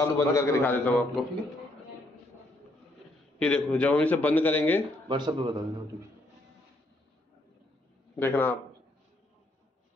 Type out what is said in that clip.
चालू बंद करके दिखा देता हूँ आपको। ये देखो, जब हम इसे बंद करेंगे, व्हाट्सएप पे बता देना OTP। देखना आप।